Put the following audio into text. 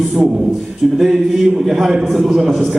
Всьому. Що людей, які одягають, про це дружина ще скаже.